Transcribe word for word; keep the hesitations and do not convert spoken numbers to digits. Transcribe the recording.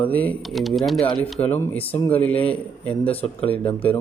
இவ்விரண்டு அலிஃப்களும் இஸ்ம்களிலே எந்த சொற்களில் இடம்பெறும்?